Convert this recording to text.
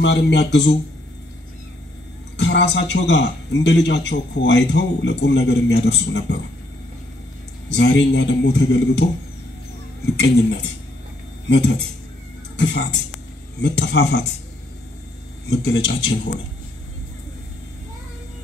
የሚያግዙ፣ ከራሳቸው ጋር እንደ ልጃቸው እኮ አይተው ለቁም ነገር የሚያደርሱ ነበሩ። ዛሬ እኛ ደግሞ ተገልብጦ ምቀኝነት፣ መተት፣ ክፋት፣ መጠፋፋት መገለጫችን ሆነ።